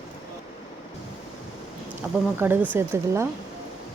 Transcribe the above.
அப்புறமா கடுகு சேர்த்துக்கலாம்.